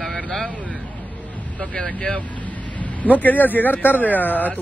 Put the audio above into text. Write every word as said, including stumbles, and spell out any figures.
La verdad, toque de queda. No querías llegar tarde a, a tu